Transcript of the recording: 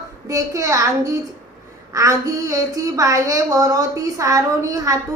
देखे आंगी येची बाये वरोती सारोनी हातू.